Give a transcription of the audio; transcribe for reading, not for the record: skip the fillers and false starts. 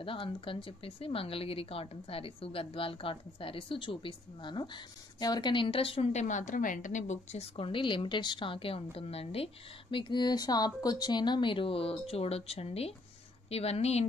కదా, అందుకని చెప్పేసి Mangalagiri cotton saris, Gadwal cotton saris చూపిస్తున్నాను. ఎవరికైనా ఇంట్రెస్ట్ ఉంటే మాత్రం వెంటనే బుక్ చేసుకోండి. లిమిటెడ్ స్టాకే ఉంటుందండి. మీకు షాప్కి వచ్చైనా మీరు చూడొచ్చండి. ఇవన్నీ.